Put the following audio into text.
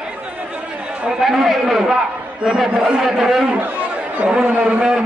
கவனமாக.